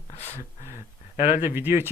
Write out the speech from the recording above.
Herhalde video.